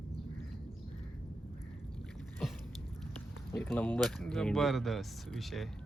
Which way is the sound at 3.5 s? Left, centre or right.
Centre.